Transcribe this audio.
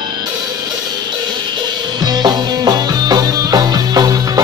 (no speech)